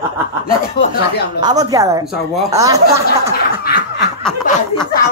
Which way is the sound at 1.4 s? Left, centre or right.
Centre.